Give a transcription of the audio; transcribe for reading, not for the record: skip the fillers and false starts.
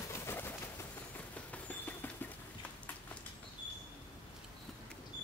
(no speech)